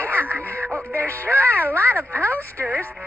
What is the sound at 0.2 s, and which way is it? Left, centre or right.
Music, right.